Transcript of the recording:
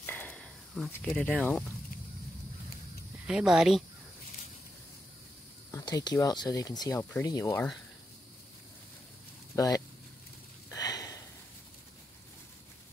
Let's get it out. Hey, buddy. I'll take you out so they can see how pretty you are. But